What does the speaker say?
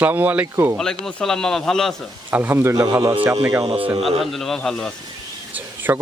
আসসালামু আলাইকুম। ওয়ালাইকুম আসসালাম মামা, ভালো আছো? আলহামদুলিল্লাহ ভালো আছি, আপনি কেমন আছেন? আলহামদুলিল্লাহ মামা ভালো আছি। সকল।